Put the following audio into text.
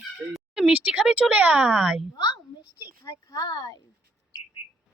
মিষ্টি খাবি, চলে আয়। মিষ্টি খাই খাই।